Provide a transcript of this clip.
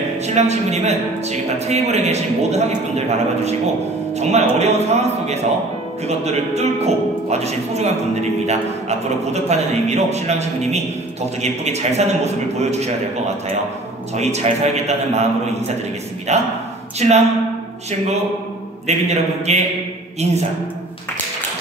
신랑 신부님은 지금 다 테이블에 계신 모든 하객분들 바라봐 주시고 정말 어려운 상황 속에서 그것들을 뚫고 와주신 소중한 분들입니다. 앞으로 보답하는 의미로 신랑 신부님이 더욱더 예쁘게 잘 사는 모습을 보여주셔야 될 것 같아요. 저희 잘 살겠다는 마음으로 인사드리겠습니다. 신랑, 신부, 내빈 여러분께 인사.